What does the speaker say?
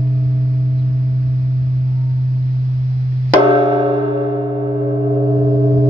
(no speech)